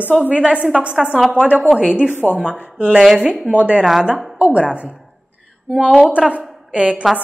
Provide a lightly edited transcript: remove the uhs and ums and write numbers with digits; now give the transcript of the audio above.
Absorvida, essa intoxicação ela pode ocorrer de forma leve, moderada ou grave. Uma outra